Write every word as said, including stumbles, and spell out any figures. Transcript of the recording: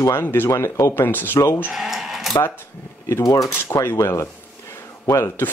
One, this one opens slow, but it works quite well. Well, to